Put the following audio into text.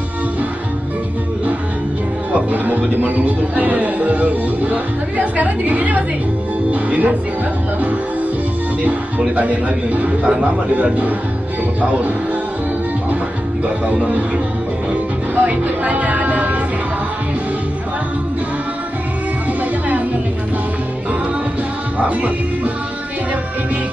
Wah, kalau di mobil zaman dulu tuh. Tapi kan sekarang juga kayaknya masih ini asik banget loh. Nanti boleh tanyain lagi nih, itu tahan lama di radio berapa tahun? Lama, 3 tahunan lebih, 4 tahun. Oh, itu tanya ada cerita mungkin. Apa? Aku baca kayak hampir 5 tahun. Lama. Ini.